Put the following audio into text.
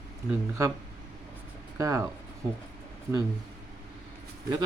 1นะครับ 9 6 1 แล้วก็